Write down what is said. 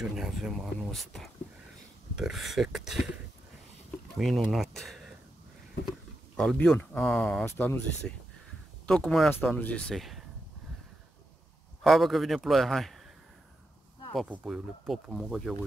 Ne avem anul ăsta. Perfect. Minunat. Albion. A, asta nu zisei. Tocmai asta nu zisei. Hai bă că vine ploaia, hai. Da. Papă puiule, popă mă face.